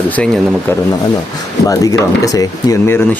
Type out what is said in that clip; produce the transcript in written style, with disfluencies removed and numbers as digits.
Sa inyo na magkaroon ng body ground kasi yun, meron na.